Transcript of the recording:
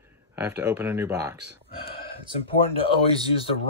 I have to open a new box. It's important to always use the